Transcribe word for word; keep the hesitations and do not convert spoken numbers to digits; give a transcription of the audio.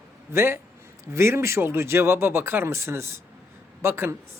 Ve vermiş olduğu cevaba bakar mısınız? Bakın.